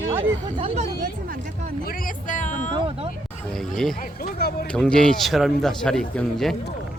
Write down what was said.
모르겠어요. 여기 경쟁이 치열합니다. 자리 경쟁.